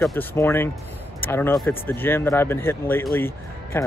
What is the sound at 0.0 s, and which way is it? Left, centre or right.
Speech, centre.